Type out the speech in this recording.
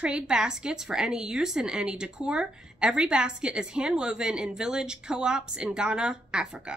Trade baskets for any use and any decor. Every basket is handwoven in village co-ops in Ghana, Africa.